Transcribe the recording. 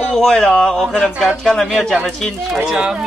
误会了哦，我可能刚才没有讲得清楚。